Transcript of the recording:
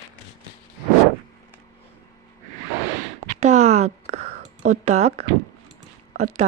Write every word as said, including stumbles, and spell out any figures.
Так, отак. Отак.